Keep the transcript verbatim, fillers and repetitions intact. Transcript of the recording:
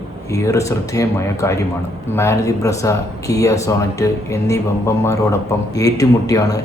ഏറെ ശ്രദ്ധേയമായ കാര്യമാണ്. മാരുതി ബ്രെസ, കിയ സോണറ്റ് എന്നീ വമ്പന്മാരോടൊപ്പം ഏറ്റുമുട്ടിയാണ്.